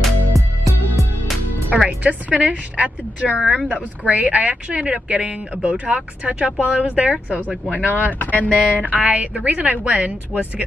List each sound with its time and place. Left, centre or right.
0.3 s music: centre
2.0 s speech: right
7.4 s speech: left
8.9 s speech: right